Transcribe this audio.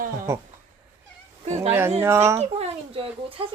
그 몽골이 안녕. 나는 새끼 고양인 줄 알고.